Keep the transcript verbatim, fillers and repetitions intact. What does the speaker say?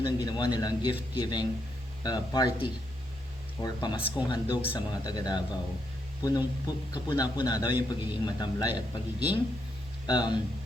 Ng ginawa nilang gift-giving uh, party or pamaskong handog sa mga taga Davao. Punong pu- kapuna-puna daw yung pagiging matamlay at pagiging um,